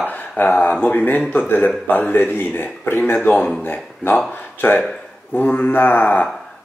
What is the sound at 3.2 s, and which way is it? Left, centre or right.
Speech, centre.